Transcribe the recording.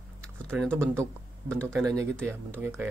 Footprint itu bentuk bentuk tendanya gitu ya, bentuknya kayak.